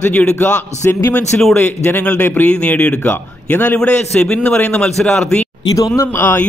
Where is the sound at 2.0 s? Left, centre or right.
Left.